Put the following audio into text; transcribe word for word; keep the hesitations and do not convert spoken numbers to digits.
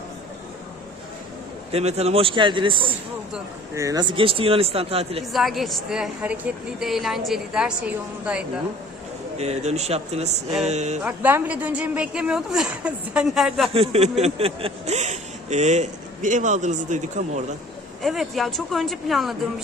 Demet Hanım hoş geldiniz. Hoş bulduk. Ee, nasıl geçti Yunanistan tatili? Güzel geçti. Hareketliydi, eğlenceliydi, her şey yolundaydı. Ee, dönüş yaptınız. Evet. Ee, Bak ben bile döneceğimi beklemiyordum. Sen nereden buldun beni? e, bir ev aldığınızı duyduk ama oradan. Evet ya, çok önce planladığım bir